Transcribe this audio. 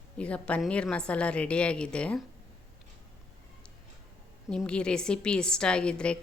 ಈಗ ಪನ್ನೀರ್ ಮಸಾಲ ರೆಡಿಯಾಗಿದೆ. ನಿಮ್ಗೆ ಈ ರೆಸಿಪಿ ಇಷ್ಟ ಆಗಿದ್ದರೆ.